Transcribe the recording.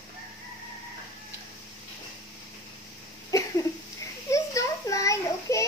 Just don't mind, okay?